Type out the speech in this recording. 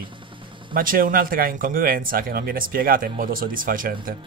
Ma c'è un'altra incongruenza che non viene spiegata in modo soddisfacente.